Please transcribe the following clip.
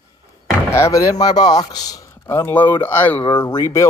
Have it in my box. Unload idler, rebuild.